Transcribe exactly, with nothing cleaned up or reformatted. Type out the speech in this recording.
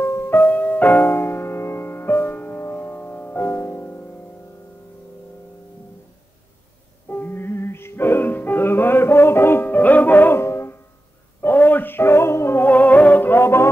I skældte mig på drukne bort og sjov og drabant.